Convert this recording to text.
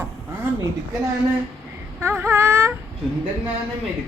ആ മിടുക്കനാണ്. ആഹാ. സുന്ദരനാണ്.